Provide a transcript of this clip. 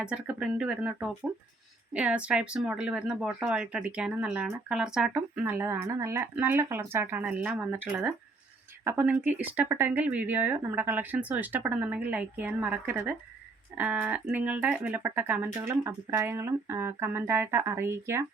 അജർക്ക് print വരുന്ന ടോപ്പും stripes model വരുന്ന ബോട്ടം ആയിട്ട് അടിക്കാനും നല്ലതാണ്. കളർ ചാർട്ടും നല്ലതാണ്. നല്ല നല്ല കളർ ചാർട്ടാണ് എല്ലാം വന്നിട്ടുള്ളത്. അപ്പോൾ നിങ്ങൾക്ക് ഇഷ്ടപ്പെട്ടെങ്കിൽ വീഡിയോയോ നമ്മുടെ കളക്ഷൻസോ ഇഷ്ടപ്പെടുന്നുണ്ടെങ്കിൽ ലൈക്ക് ചെയ്യാൻ മറക്കരുത്. നിങ്ങളുടെ വിലപ്പെട്ട കമൻറ്റുകളും അഭിപ്രായങ്ങളും കമൻറ്റായിട്ട് അറിയിക്കുക.